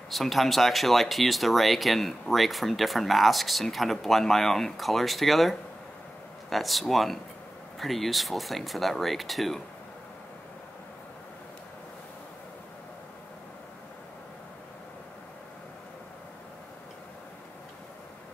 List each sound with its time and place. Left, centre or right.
0.1 s speech: centre